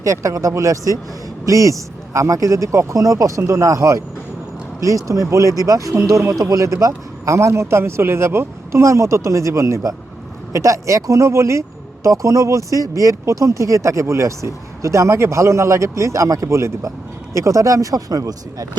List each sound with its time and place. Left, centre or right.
0.0 s speech: right
5.0 s speech: right